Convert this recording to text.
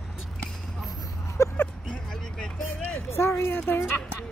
Sorry, Heather.